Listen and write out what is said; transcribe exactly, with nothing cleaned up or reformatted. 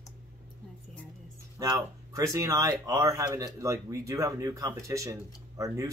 I see how it is. Now, Chrissy and I are having, a, like, we do have a new competition. Our new